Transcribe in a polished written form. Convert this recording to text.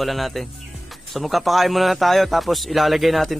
Wala natin. So magpapakain muna na tayo tapos ilalagay natin.